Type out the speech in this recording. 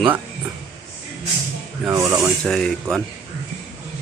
Nga. Ya, wala man siya kuan.